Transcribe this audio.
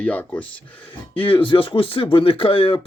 Якось. І в зв'язку з цим виникає.